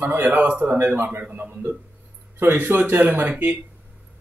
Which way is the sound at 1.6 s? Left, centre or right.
Right.